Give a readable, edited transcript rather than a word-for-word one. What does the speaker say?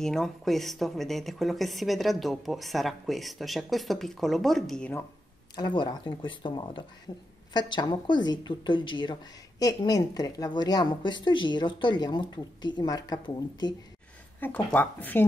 Questo, vedete, quello che si vedrà dopo sarà questo, cioè questo piccolo bordino lavorato in questo modo. Facciamo così tutto il giro e mentre lavoriamo questo giro togliamo tutti i marcapunti. Ecco qua,